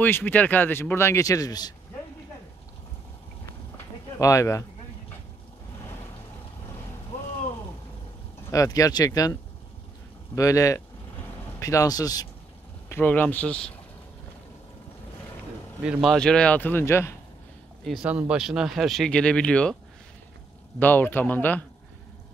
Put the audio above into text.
Bu iş biter kardeşim. Buradan geçeriz biz. Vay be. Evet, gerçekten böyle plansız, programsız bir maceraya atılınca insanın başına her şey gelebiliyor. Dağ ortamında.